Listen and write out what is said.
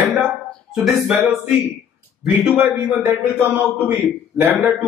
Lambda. So this velocity V2 by V1, that will come out to be lambda 2.